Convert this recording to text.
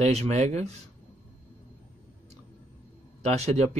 10 megas. Taxa de